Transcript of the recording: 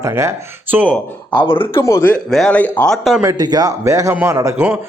மாட்டாங்க. ஸோ அவர் இருக்கும்போது வேலை ஆட்டோமேட்டிக்காக வேகமாக நடக்கும்.